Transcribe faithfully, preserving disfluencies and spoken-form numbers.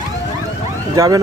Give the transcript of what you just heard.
যাবেন।